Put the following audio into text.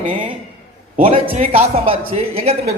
உழைச்சி காசு சம்பாரிச்சு எங்க திரும்பி?